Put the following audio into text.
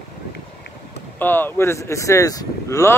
What is it? It says, love.